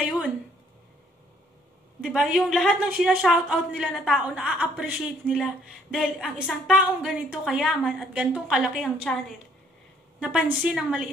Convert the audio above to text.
Yun. 'Di ba? Yung lahat ng sina-shoutout nila na tao, na-appreciate nila. Dahil ang isang taong ganito kayaman at ganitong kalaki ang channel, napansin ng maliit.